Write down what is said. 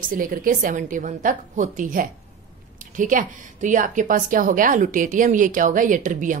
से लेकर के 71 तक होती है। ठीक है, तो ये आपके पास क्या हो गया, लुटेटियम, ये क्या हो गया, यटरबियम।